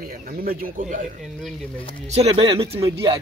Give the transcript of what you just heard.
Na memagye nkɔ dware. Nnuro deɛ mawie. Sɛdeɛ ɛbɛyɛ a mɛtumi adi.